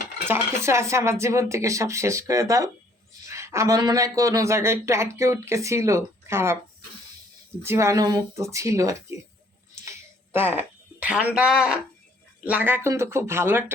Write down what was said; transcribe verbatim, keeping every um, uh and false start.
যা কিছু আছে আমার জীবন থেকে সব শেষ করে দাও। আমার মনে হয় কোনো জায়গায় একটু আটকে উটকে ছিল, খারাপ জীবাণুমুক্ত ছিল আর কি। তা ঠান্ডা লাগা কিন্তু খুব ভালো একটা।